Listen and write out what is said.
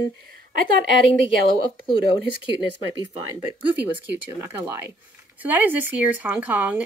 I thought adding the yellow of Pluto and his cuteness might be fun, but Goofy was cute too, I'm not gonna lie. So that is this year's Hong Kong.